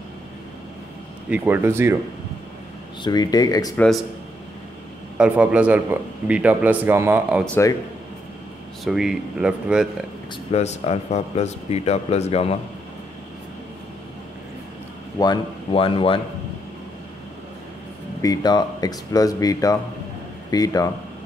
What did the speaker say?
equal to 0. So we take x plus alpha plus alpha beta plus gamma outside. So we left with x plus alpha plus beta plus gamma 1 1 1 beta x plus beta beta.